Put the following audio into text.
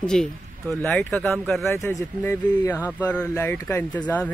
जी। तो लाइट का काम कर रहे थे। जितने भी यहाँ पर लाइट का इंतज़ाम है।